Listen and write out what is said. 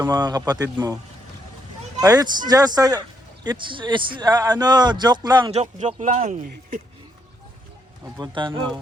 Mga kapatid mo. Ay, it's just ano, joke lang, joke, joke lang. Puntahan mo.